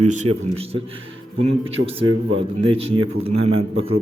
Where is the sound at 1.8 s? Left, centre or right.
Right.